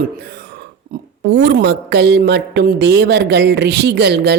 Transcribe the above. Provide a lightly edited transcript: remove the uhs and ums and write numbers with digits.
ஊர் மக்கள் மற்றும் தேவர்கள், ரிஷிகள்.